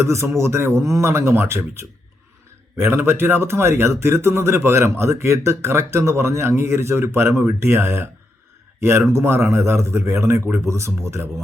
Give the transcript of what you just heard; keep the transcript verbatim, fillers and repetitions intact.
സമൂഹത്തിനെ ഒന്നടങ്കം ആക്ഷേപിച്ചു. വേടന് പറ്റിയൊരു അബദ്ധമായിരിക്കും. അത് തിരുത്തുന്നതിന് പകരം അത് കേട്ട് കറക്റ്റ് എന്ന് പറഞ്ഞ് അംഗീകരിച്ച ഒരു പരമവിഡ്ഢിയായ ഈ അരുൺകുമാറാണ് യഥാർത്ഥത്തിൽ വേടനെ കൂടി പൊതുസമൂഹത്തിൽ അപമാനിച്ചത്.